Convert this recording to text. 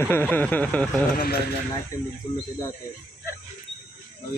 Full ಫಿದಾತೆ.